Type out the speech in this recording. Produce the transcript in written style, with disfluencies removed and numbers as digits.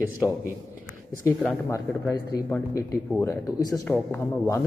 Stock की। इसकी current market price 3.84 है। तो इस स्टॉक को हम 1